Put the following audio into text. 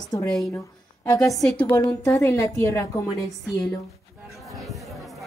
Tu reino, hágase tu voluntad en la tierra como en el cielo.